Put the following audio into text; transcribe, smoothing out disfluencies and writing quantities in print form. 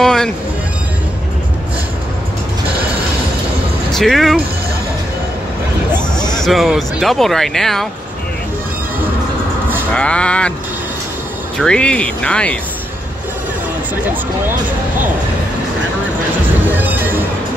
1, 2. So it's doubled right now. 3, nice. On second scores, Paul.